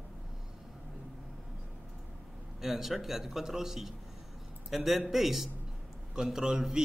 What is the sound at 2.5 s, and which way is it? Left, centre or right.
A man's voice, centre.